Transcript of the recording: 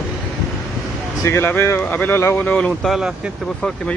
Así que le apelo a la buena voluntad de la gente, por favor, que me ayude.